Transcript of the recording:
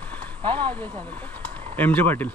काय नाव आहे चॅनलचं? MJ Patil.